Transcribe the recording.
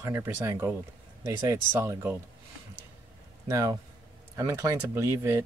100% gold. They say it's solid gold. Now, I'm inclined to believe it.